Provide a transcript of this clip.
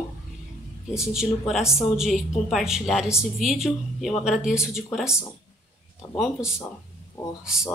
Quem sentir no coração de compartilhar esse vídeo, eu agradeço de coração. Tá bom, pessoal? Ó, só.